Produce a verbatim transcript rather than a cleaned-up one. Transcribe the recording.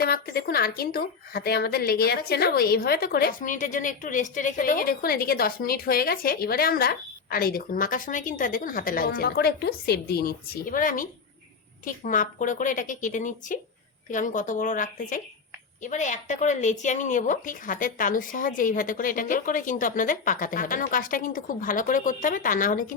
মাখতে দেখুন আর কিন্তু হাতে আমাদের লেগে যাচ্ছে না। এইভাবে তো করে দশ মিনিটের জন্য একটু রেস্টে রেখে দেবো। দেখুন এদিকে দশ মিনিট হয়ে গেছে। এবারে আমরা আর এই দেখুন মাখার সময় কিন্তু আর দেখুন হাতে লাগছে না, করে একটু শেপ দিয়ে নিচ্ছি। এবারে আমি ঠিক মাপ করে করে এটাকে কেটে নিচ্ছি, ঠিক আমি কত বড় রাখতে চাই। এবারে একটা করে লেচি আমি নেব, ঠিক হাতের তালুর সাহায্যে এই হাতে করে এটাকে করে কিন্তু আপনাদের পাকাতে হবে। পাকানো কাজটা কিন্তু খুব ভালো করে করতে হবে, তা না হলে কিন্তু।